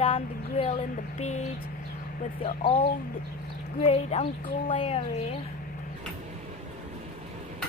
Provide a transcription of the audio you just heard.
On the grill in the beach with your old great Uncle Larry.